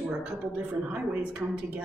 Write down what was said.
Where a couple different highways come together.